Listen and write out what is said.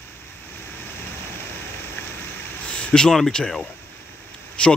This is Lonnie McChow. So.